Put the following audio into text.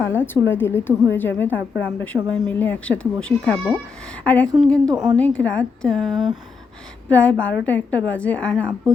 পালা, চুলা দিলে তো হয়ে যাবে। তারপর আমরা সবাই মিলে একসাথে বসে খাবো। আর এখন কিন্তু অনেক রাত, প্রায় 12টা 1টা বাজে। আর আব্বু